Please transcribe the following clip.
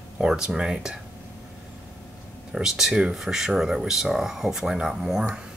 Or its mate. There's two for sure that we saw, hopefully not more.